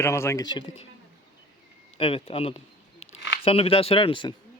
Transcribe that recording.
Ramazan geçirdik. Evet, anladım. Sen onu bir daha söyler misin?